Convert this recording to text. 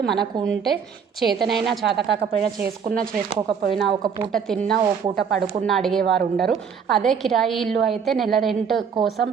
మనకు ఉంటే చేతనైనా చేతకాకపోయినా, చేసుకున్నా చేసుకోకపోయినా, ఒక పూట తిన్నా ఓ పూట పడుకున్నా అడిగేవారు ఉండరు. అదే కిరాయి ఇల్లు అయితే నెల రెంట్ కోసం.